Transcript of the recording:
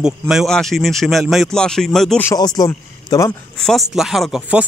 ما يقعش يمين شمال، ما يطلعش، ما يدورش أصلا، تمام. فصل حركة، فصل.